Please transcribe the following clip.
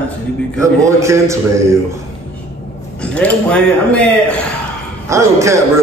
That boy Kentrell. That boy, I mean, I don't care, bro.